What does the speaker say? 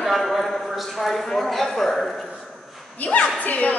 Got it right on the first try before ever. You have to.